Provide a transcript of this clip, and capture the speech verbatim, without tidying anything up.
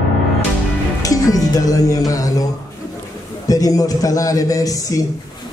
Chi guida la mia mano per immortalare versi?